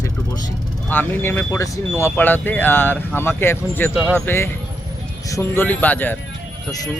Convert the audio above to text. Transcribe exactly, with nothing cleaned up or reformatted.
একটু বসি। আমি নেমে পড়েছি নোয়াপাড়াতে, আর আমাকে এখন যেতে হবে সুন্দলী বাজার। তো।